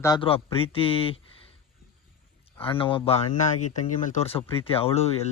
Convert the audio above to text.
ಅದಾದರೂ ಆ ಪ್ರೀತಿ, ಅಣ್ಣ ಒಬ್ಬ ಅಣ್ಣ ಆಗಿ ತಂಗಿ ಮೇಲೆ ತೋರಿಸೋ ಪ್ರೀತಿ ಅವಳು.